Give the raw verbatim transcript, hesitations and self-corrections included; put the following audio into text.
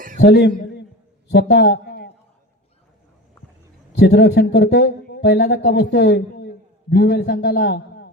सलीम स्वतः क्षेत्ररक्षण करतोय. पहिला धक्का बसतोय ब्ल्यू वेल संघाला.